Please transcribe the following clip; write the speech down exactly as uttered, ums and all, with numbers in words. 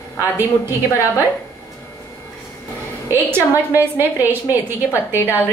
आधी मुट्ठी के बराबर। एक चम्मच मैं इसमें फ्रेश मेथी के पत्ते डाल रही।